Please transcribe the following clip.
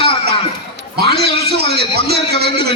தான் மாநில அரசும் அதில் பங்கேற்க வேண்டும்.